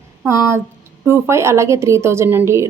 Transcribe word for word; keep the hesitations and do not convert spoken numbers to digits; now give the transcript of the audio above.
Two five అలాగే three thousand అండి.